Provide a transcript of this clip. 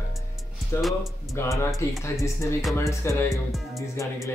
चलो गाना ठीक था, जिसने भी कमेंट्स करा है इस गाने के लिए।